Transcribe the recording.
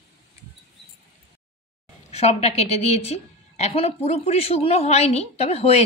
সবটা কেটে দিয়েছি, এখনও পুরোপুরি শুকনো হয়নি, তবে হয়ে।